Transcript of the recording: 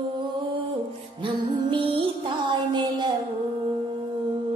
ನಮ್ಮೀ ತಾಯ್ ನೆಲವು.